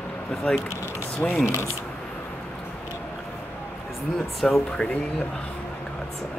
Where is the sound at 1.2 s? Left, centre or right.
Left.